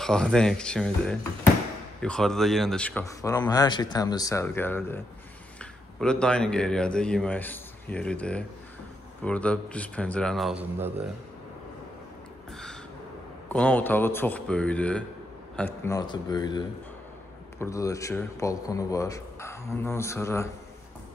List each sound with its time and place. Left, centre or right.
0.0 s speech: centre
13.5 s speech: centre